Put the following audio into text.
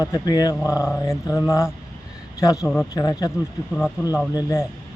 यंत्रणाच्या संरक्षणाच्या दृष्टिकोनातून लावलेले आहे.